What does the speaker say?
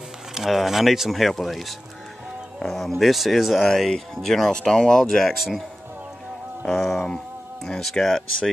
And I need some help with these. This is a General Stonewall Jackson. And it's got, see,